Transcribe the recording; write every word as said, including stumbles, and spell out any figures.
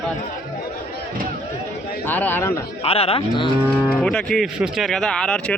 ఆరు ఆరు. ఆర్ఆరా? పూటకి చూస్తున్నారు కదా, ఆర్ఆర్.